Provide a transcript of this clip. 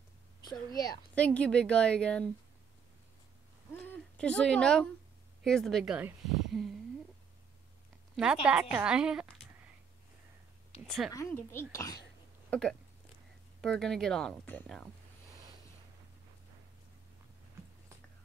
So yeah. Thank you, big guy, again. Just so you know, here's the big guy. Not that guy. It's him. I'm the big guy. Okay. We're gonna get on with it now.